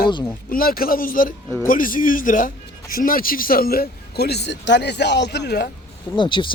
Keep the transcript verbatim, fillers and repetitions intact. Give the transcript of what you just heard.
Kılavuz mu? Bunlar kılavuzlar. Evet. Kolisi yüz lira. Şunlar çift sarılı. Kolisi tanesi altı lira. Bunların çift.